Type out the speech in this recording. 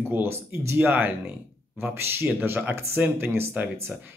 Голос идеальный. Вообще даже акцента не ставится.